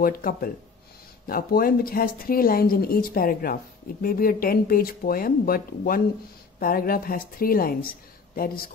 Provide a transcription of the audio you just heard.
Word couple. Now, a poem which has three lines in each paragraph. It may be a 10-page poem, but one paragraph has three lines. That is